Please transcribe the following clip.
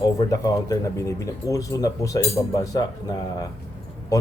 Over the counter na binibili. Uso na po sa ibang bansa na.